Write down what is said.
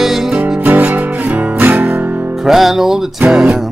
Crying all the time.